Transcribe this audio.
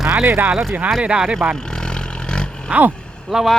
หาเรดาร์แล้วสิหาเรดาร์ได้บาน เอาละว่า